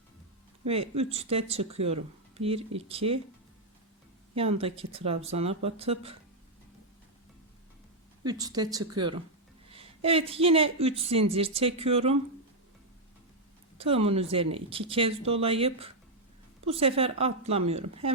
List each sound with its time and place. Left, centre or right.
1.1 s a woman's voice: centre
4.4 s a woman's voice: centre
8.2 s a woman's voice: centre
13.7 s a woman's voice: centre